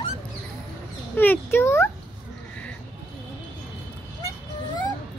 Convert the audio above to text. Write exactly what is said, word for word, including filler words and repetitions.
Mittu.